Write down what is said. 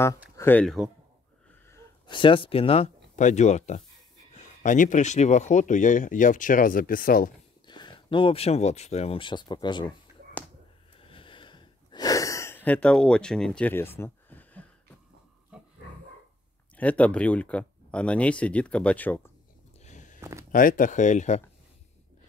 Хельгу. Вся спина подерта. Они пришли в охоту, я вчера записал. Ну, в общем, вот что я вам сейчас покажу. Это очень интересно. Это брюлька, а на ней сидит кабачок. А это Хельга.